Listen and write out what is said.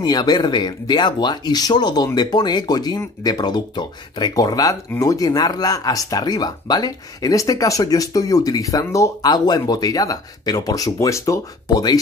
Verde de agua y solo donde pone EcoGym de producto. Recordad no llenarla hasta arriba, ¿vale? En este caso yo estoy utilizando agua embotellada, pero por supuesto podéis